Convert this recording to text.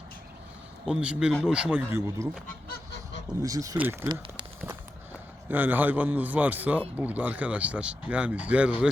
Onun için benim de hoşuma gidiyor bu durum. Onun için sürekli yani hayvanınız varsa burada arkadaşlar, yani zerre.